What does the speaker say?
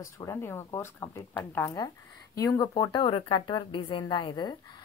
Student. இவங்க course complete பண்ணிட்டாங்க. இவங்க போட்ட ஒரு cut work design தான் இது.